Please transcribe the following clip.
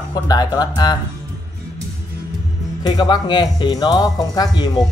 Khuếch đại Class A. Khi các bác nghe thì nó không khác gì một.